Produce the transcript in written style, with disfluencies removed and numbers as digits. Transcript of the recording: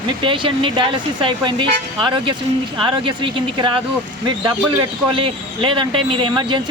మీ పేషెంట్ని డయాలసిస్ అయిపోయింది, ఆరోగ్యశ్రీ కిందికి రాదు, మీరు డబ్బులు పెట్టుకోవాలి, లేదంటే మీరు ఎమర్జెన్సీ.